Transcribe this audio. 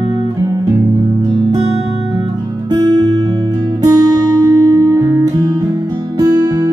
(no speech)